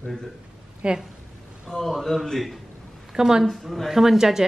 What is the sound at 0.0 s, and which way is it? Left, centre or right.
Speech, centre.